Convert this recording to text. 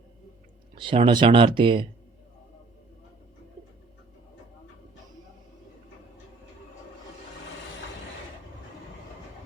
ಶರಣು ಶರಣಾರ್ಥಿ.